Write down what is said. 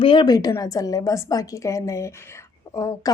वेळ भेटना चाललं आहे, बस, बाकी काही नाही.